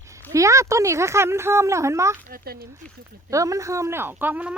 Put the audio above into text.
พี่ยาต้นนี้คล้ายๆมันเฮิมแล้วเห็นบ่ เออตัวนี้มันสิสุกหรือ เออมันเฮิมแล้วกองมัน